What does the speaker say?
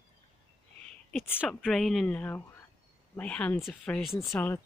It stopped raining now. My hands are frozen solid.